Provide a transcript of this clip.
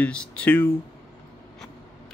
Is 2.